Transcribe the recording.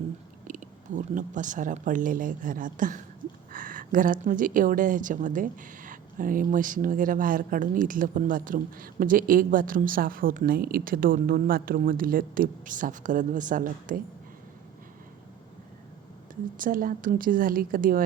पूर्ण पसारा पडलेला आहे घरात. घरात म्हणजे एवढ्या ह्याच्यामध्ये. आणि मशीन वगैरे बाहेर काढून इथलं पण बाथरूम, म्हणजे एक बाथरूम साफ होत नाही, इथे दोन दोन बाथरूम दिलेत, ते साफ करत बसावं लागते. तर चला, तुमची झाली का दिवाळी?